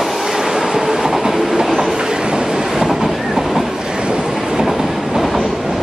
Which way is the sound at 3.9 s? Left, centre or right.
Right.